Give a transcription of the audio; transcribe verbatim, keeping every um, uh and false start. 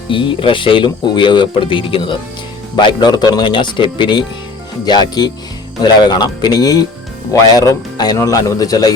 ഈ റഷ്യയിലും ഉപയോഗപ്പെടുത്തിയിരിക്കുന്നത്. Back door തുറന്നു കഴിഞ്ഞാൽ സ്റ്റെപ്പിനി, ജാക്കി മുതലായവ കാണാം. പിന്നെ ഈ വയറും അതിനോടനുബന്ധിച്ചുള്ള.